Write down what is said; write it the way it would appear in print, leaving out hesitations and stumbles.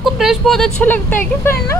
आपको ब्रश बहुत अच्छा लगता है क्या करना?